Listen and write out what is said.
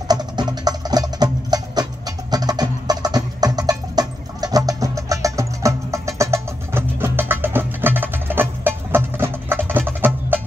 (no speech)